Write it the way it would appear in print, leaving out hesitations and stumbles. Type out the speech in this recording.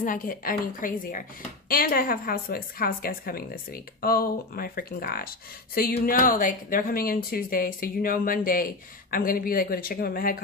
Not get any crazier. And I have house guests coming this week. Oh my freaking gosh. So you know, like, they're coming in Tuesday. So you know Monday I'm going to be like with a chicken with my head cut.